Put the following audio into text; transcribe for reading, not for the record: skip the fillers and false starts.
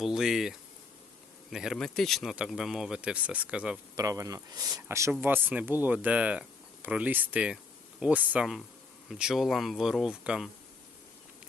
Були не герметично, так би мовити, все сказав правильно. А щоб у вас не було де пролізти осам, бджолам, воровкам.